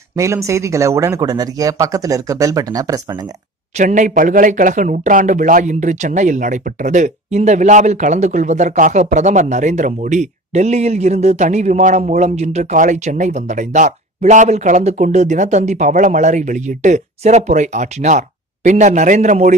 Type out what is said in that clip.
மேலும் செய்திகளை உடனுக்குடன் அறிய பக்கத்துல இருக்க பெல் பட்டனை பிரஸ் பண்ணுங்க. சென்னை பல்கலைக்கழக நூற்றாண்டு விழா இன்று சென்னையில் நடைபெற்றது. இந்த விழாவில் கலந்து கொள்வதற்காக பிரதமர் நரேந்திர மோடி டெல்லியில் இருந்து தனி விமானம் மூலம் இன்று காலை சென்னை வந்தடைந்தார். விழாவில் கலந்து கொண்டு தினத்தந்தி பவள மலரை வெளியிட்டு சிறப்புரை ஆற்றினார். பின்னர் நரேந்திர மோடி.